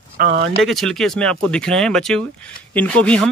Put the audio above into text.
अंडे के छिलके इसमें आपको दिख रहे हैं बचे हुए, इनको भी हम